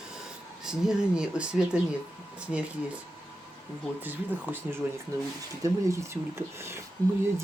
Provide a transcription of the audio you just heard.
Снега нет, света нет, снег есть. Вот, ты же видела, какой снежочек на улице? Да моя китюлька, моя.